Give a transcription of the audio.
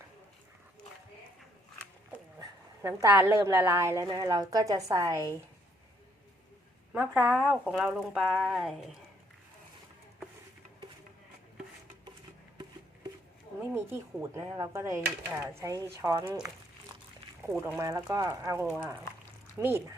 น้ำตาลเริ่มละลายแล้วนะ เราก็จะใส่ มะพร้าวของเราลงไป ไม่มีที่ขูดนะ เราก็เลยใช้ช้อน ขูดออกมาแล้วก็เอา มีด